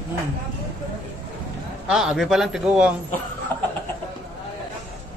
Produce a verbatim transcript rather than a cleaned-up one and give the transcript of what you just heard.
Hmm. Ah, abi pa lang tiguwang.